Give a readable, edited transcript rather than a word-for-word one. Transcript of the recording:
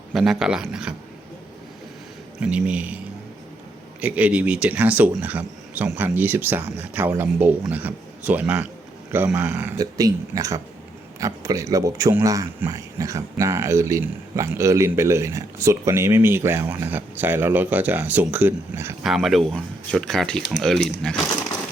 บรรณากลาดนะครับ อันนี้มี XADV 750 นะครับ 2023 นะเทาลัมโบนะครับ สวยมากก็มา setting นะครับ อัปเกรดระบบช่วงล่างใหม่นะครับ หน้า Öhlins หลัง Öhlins ไปเลยนะสุดกว่านี้ไม่มีอีกแล้วนะครับ ใส่แล้วรถก็จะสูงขึ้นนะครับ พามาดูชุดคาทิของ Öhlins นะครับ